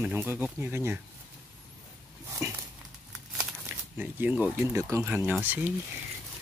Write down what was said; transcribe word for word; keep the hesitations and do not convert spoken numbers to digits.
Mình không có gốc nha cả nhà. Này chiến gỗ dính được con hành nhỏ xí.